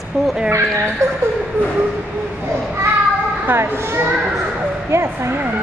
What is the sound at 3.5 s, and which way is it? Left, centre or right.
A woman's voice, right.